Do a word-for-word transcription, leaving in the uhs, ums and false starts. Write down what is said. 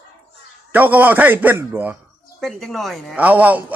เจ้าก็เว้าไทยเป็นบ่ เป็นจังหน่อยนะ เอาเว้า.